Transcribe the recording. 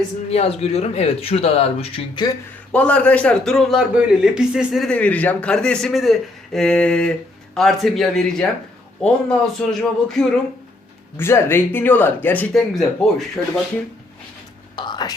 Sayısını niye az görüyorum? Evet, şuradalarmış çünkü. Vallahi arkadaşlar durumlar böyle. Lepistesleri de vereceğim. Karidesimi de Artemia vereceğim. Ondan sonucuma bakıyorum. Güzel renkleniyorlar. Gerçekten güzel. Hoş. Şöyle bakayım. Aa,